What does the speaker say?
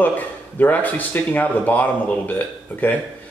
Look, they're actually sticking out of the bottom a little bit, okay?